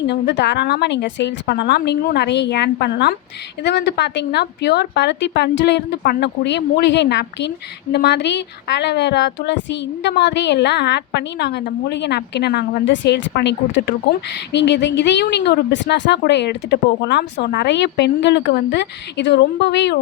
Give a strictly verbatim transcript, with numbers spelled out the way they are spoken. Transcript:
நீங்கள் வந்து தாராளமாக நீங்கள் சேல்ஸ் பண்ணலாம். நீங்களும் நிறைய ஏர்ன் பண்ணலாம். இது வந்து பார்த்திங்கன்னா பியூர் பருத்தி பஞ்சிலிருந்து பண்ணக்கூடிய மூலிகை நாப்கின். இந்த மாதிரி ஆலோவேரா, துளசி இந்த மாதிரி எல்லாம் ஆட் பண்ணி நாங்கள் இந்த மூலிகை நாப்கினை நாங்கள் வந்து சேல்ஸ் பண்ணி கொடுத்துட்ருக்கோம். நீங்கள் இது இதையும் நீங்கள் ஒரு பிஸ்னஸாக கூட எடுத்துகிட்டு போகலாம். ஸோ நிறைய பெண்களுக்கு வந்து இது ரொம்பவே.